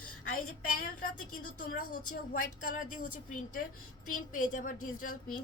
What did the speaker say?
আর এই যে প্যানেলটাতে কিন্তু তোমরা হচ্ছে হোয়াইট কালার দিয়ে হচ্ছে প্রিন্ট পেয়ে যাবে, ডিজিটাল প্রিন্ট।